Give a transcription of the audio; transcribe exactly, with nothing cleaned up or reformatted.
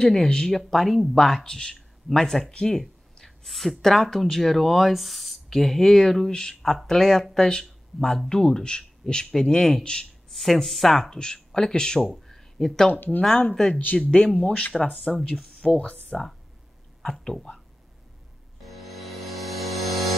Energia para embates, mas aqui se tratam de heróis, guerreiros, atletas maduros, experientes, sensatos. Olha que show! Então, nada de demonstração de força à toa.